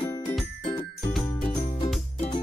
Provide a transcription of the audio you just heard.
(no speech)